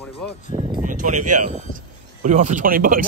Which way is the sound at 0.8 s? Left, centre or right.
Right.